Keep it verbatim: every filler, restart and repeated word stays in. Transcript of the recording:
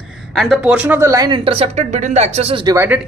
And the portion of the line intercepted between the axes is divided.